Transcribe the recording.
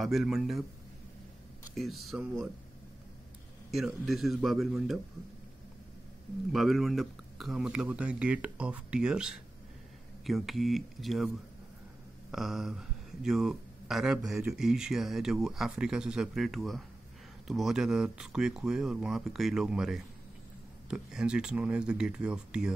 Bab el Mandeb is somewhat, this is Bab el Mandeb. Bab el Mandeb का मतलब होता है gate of tears, क्योंकि जब जो अरब है, जो एशिया है, जब वो अफ्रीका से सेपरेट हुआ तो बहुत ज़्यादा अर्थक्वेक हुए और वहाँ पे कई लोग मरे, तो hence it's known as the gateway of tears.